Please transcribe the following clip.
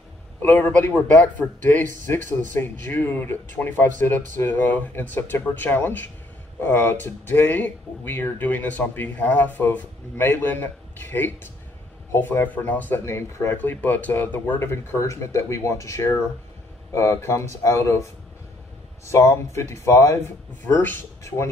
Hello, everybody. We're back for day 6 of the St. Jude 25 Sit-Ups in September Challenge. Today, we are doing this on behalf of Maylyn Kate. Hopefully, I pronounced that name correctly, but the word of encouragement that we want to share comes out of Psalm 55, verse